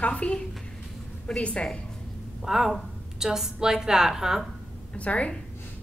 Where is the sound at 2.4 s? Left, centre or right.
Centre.